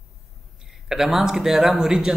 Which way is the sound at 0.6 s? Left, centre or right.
Centre.